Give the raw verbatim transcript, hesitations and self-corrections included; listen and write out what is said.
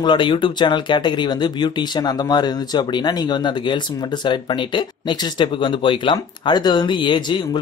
உங்களோட YouTube channel category வந்து beautician அந்த மாதிரி இருந்துச்சு அப்படின்னா நீங்கள் வந்து அந்த கேர்ள்ஸுக்கு மட்டும் செலக்ட் பண்ணிட்டு நெக்ஸ்ட் ஸ்டெப்புக்கு வந்து போய்க்கலாம். அடுத்து வந்து ஏஜ். உங்களுக்கு.